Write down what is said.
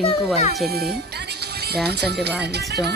రింకు వాళ్ళ చెల్లి, డ్యాన్స్ అంటే బాగా ఇష్టం.